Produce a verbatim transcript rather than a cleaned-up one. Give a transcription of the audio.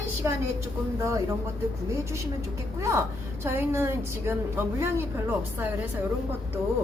시간에 조금 더 이런 것들 구매해 주시면 좋겠고요. 저희는 지금 어, 물량이 별로 없어요. 그래서 이런 것도.